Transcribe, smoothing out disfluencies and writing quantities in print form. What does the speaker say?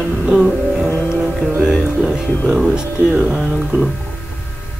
Look and looking very flashy, but we're still in a glow.